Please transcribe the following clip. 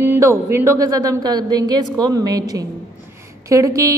Window, window के साथ हम कर देंगे इसको मैचिंग। खिड़की।